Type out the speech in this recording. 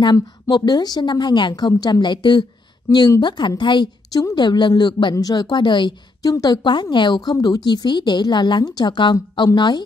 Một đứa sinh năm 2004. Nhưng bất hạnh thay, chúng đều lần lượt bệnh rồi qua đời. Chúng tôi quá nghèo, không đủ chi phí để lo lắng cho con, ông nói.